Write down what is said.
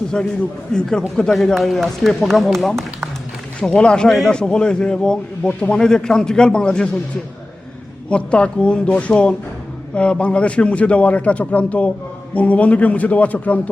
Society ইউকের পক্ষ থেকে আজকে প্রোগ্রাম করলাম, সকল আশা এটা সফল হয়েছে। এবং বর্তমানে যে ক্রান্তিকাল বাংলাদেশে চলছে, হত্যা, খুন, ধর্ষণ, বাংলাদেশকে মুছে দেওয়ার একটা চক্রান্ত, বঙ্গবন্ধুকে মুছে দেওয়ার চক্রান্ত।